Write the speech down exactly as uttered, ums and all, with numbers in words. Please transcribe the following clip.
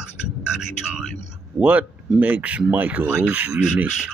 At a time. What makes Michael's unique?